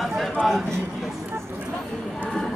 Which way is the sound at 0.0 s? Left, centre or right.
Centre.